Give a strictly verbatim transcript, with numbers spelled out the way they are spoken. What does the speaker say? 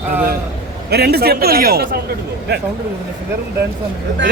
രണ്ട് step കളിക്കാവോ? Sound എടുക്കുന്നില്ല, ഫിഗറും ഡാൻസും.